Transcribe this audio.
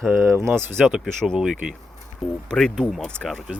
У нас взяток пішов великий. Придумав, скажуть. Ось.